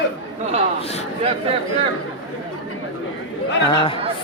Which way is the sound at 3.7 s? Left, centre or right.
Left.